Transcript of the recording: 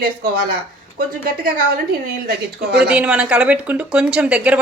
వేసుకోవాలా. కొంచెం గట్టిగా కావాలంటే నీళ్ళు తగ్గించుకోవాలి. ఇప్పుడు దీన్ని మనం కలబెట్టుకుంటూ కొంచెం దగ్గర.